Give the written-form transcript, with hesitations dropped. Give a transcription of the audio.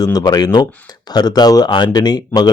പറയുന്നു. ഭർത്താവ് ആന്റണി, മകൾ.